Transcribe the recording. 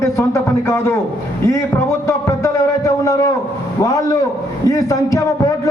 సొంత పని కాదు. ఈ ప్రభుత్వ పెద్దలు ఎవరైతే ఉన్నారో వాళ్ళు ఈ సంక్షేమ బోర్డులో.